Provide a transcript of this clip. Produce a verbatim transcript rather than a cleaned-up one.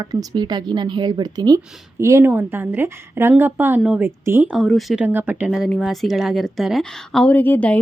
And ಸ್ವೀಟಾಗಿ ನಾನು ಹೇಳ್ಬಿಡ್ತೀನಿ. ಏನು ಅಂತ ಅಂದರೆ, ರಂಗಪ್ಪ ಅನ್ನೋ ವ್ಯಕ್ತಿ, ಅವರು ಶ್ರೀರಂಗಪಟ್ಟಣದ ನಿವಾಸಿಗಳಾಗಿರ್ತಾರೆ. ಅವರಿಗೆ ದೈವ.